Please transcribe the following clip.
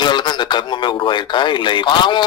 இதனாலதான் இந்த கர்மமே உருவாயிருக்கா இல்ல? பாவம்.